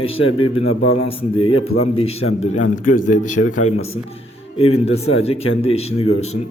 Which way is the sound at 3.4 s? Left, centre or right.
Left.